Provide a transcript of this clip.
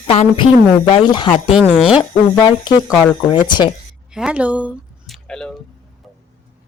Tanvir mobile হাতে নিয়ে উবারকে call করেছে। হ্যালো। হ্যালো।